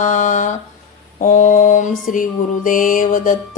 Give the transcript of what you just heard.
Om Shri Gurudev Datta.